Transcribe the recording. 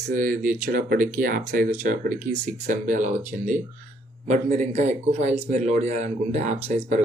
ఇది వచ్చేటప్పటికి app size వచ్చేటప్పటికి 6 MB అలా వచ్చింది. బట్ మీరు ఇంకా ఎక్కువ ఫైల్స్ మీరు లోడ్ చేయాలనుకుంటే యాప్ సైజ్.